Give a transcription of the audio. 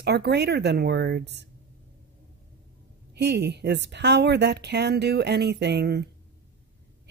Are greater than words. He is power that can do anything.